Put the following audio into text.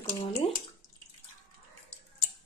కోవాలి.